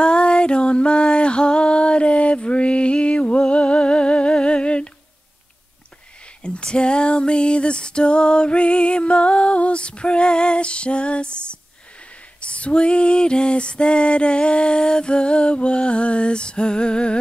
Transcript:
Write on my heart every word, and tell me the story most precious, sweetest that ever was heard.